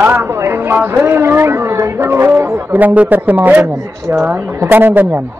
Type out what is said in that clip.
Yung mga ganun, mga ganda oh. Ilang liters yung mga ganyan? 36 yan. Magkano yung ganyan?